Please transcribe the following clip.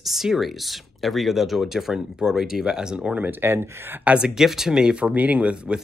Series. Every year they'll do a different Broadway diva as an ornament. And as a gift to me for meeting with